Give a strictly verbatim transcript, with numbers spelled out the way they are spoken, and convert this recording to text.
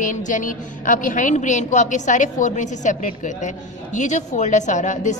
यानी आपके hind brain को आपके सारे फोर ब्रेन से सेपरेट करते हैं। ये जो फोल्ड है सारा, दिस.